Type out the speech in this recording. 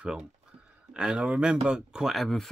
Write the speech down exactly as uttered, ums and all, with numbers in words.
Film. And I remember quite having